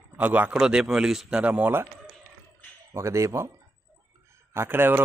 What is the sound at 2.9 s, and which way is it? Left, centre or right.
Speech, right.